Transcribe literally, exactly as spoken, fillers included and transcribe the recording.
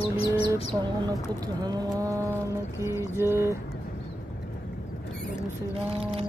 बोलिए पवन पुत्र हनुमान की जय। प्रभु श्री राम।